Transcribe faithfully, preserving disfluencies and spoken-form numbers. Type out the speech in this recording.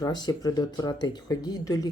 Краще предотвратить. Ходіть до лікаря.